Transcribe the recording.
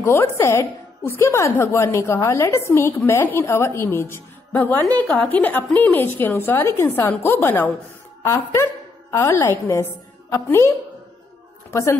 God said, उसके बाद भगवान ने कहा, let us make man in our image. भगवान ने कहा कि मैं अपनी इमेज के अनुसार एक इंसान को बनाऊं। After our likeness, अपनी पसंद।